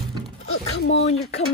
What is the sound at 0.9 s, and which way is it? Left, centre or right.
Speech, left.